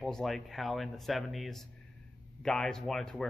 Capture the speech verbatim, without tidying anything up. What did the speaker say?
Like how in the seventies, guys wanted to wear